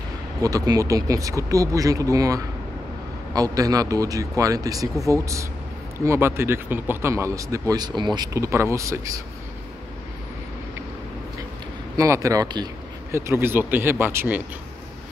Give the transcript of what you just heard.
Conta com motor 1.5 turbo junto de um alternador de 45 volts e uma bateria que fica no porta-malas. Depois eu mostro tudo para vocês. Na lateral aqui, retrovisor tem rebatimento.